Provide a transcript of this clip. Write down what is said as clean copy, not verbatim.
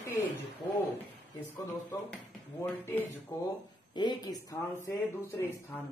को, इसको दोस्तों वोल्टेज को एक स्थान से दूसरे स्थान।